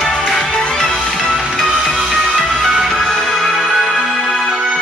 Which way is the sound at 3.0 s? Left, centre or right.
Centre.